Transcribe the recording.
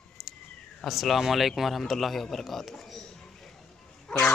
अस्सलाम वालेकुम वरहमतुल्लाहि वबरकातुहू।